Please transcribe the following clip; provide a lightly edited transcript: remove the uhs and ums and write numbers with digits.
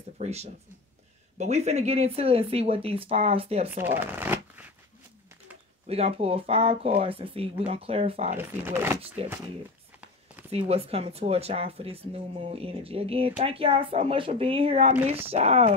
The pre-shuffle. But we finna get into it and see what these 5 steps are. We're gonna pull 5 cards and see, we're gonna clarify to see what each step is. See what's coming towards y'all for this new moon energy. Again, thank y'all so much for being here. I miss y'all.